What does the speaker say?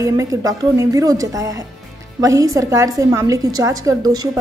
IMA के डॉक्टरों ने विरोध जताया है। वहीं सरकार से मामले की जांच कर दोषियों पर।